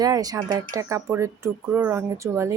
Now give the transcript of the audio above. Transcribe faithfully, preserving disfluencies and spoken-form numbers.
সাদা একটা কাপড়ের টুকরো রঙে চোবালে।